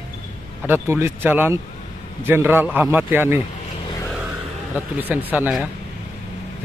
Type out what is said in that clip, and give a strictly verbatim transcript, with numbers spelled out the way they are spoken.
Ada tulis Jalan Jenderal Ahmad Yani. Ada tulisan di sana ya.